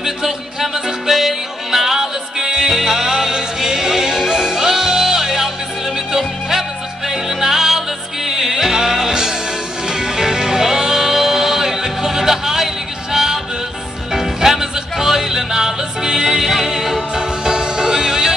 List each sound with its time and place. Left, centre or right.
0.0 s music: centre
7.1 s music: centre
13.1 s a sound: centre
14.1 s music: centre
17.1 s music: right